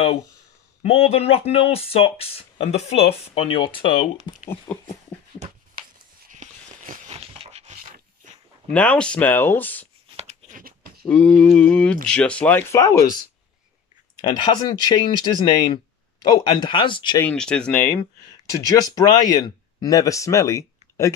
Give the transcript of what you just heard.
More than rotten old socks and the fluff on your toe. Now smells ooh, just like flowers. And hasn't changed his name. Oh, and has changed his name to just Brian, Never Smelly.